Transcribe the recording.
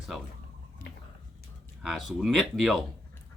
เศร้า50 เม็ดเดียว